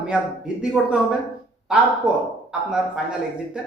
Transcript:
মেয়াদ বৃদ্ধি করতে হবে, তারপর আপনার ফাইনাল এক্সিটটা।